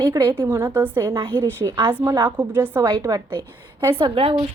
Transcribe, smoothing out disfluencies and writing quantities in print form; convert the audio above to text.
इकडे ती म्हणत असते, नाही ऋषी, आज मला खूप जास्त वाईट वाटतंय. ह्या सगळ्या गोष्टी.